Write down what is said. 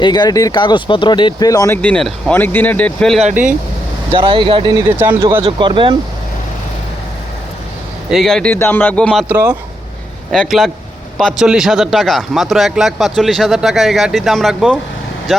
এই গাড়িটির কাগজপত্র ডেট ফেল, অনেক দিনের ডেট ফেল গাড়িটি। যারা এই গাড়িটি নিতে চান যোগাযোগ করবেন। এই গাড়িটির দাম রাখবো মাত্র 1,45,000 টাকা, মাত্র 1,45,000 টাকা এই গাড়িটির দাম রাখবো।